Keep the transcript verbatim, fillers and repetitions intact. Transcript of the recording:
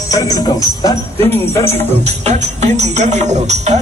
தர்கிட்டோம் தத்தின் தர்கிட்டோம் தத்தின் தர்கிட்டோம்.